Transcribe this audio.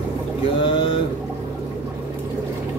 Go.